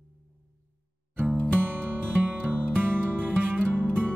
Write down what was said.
(no speech)